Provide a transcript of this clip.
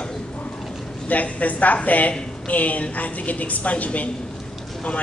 That stopped that, and I had to get the expungement on my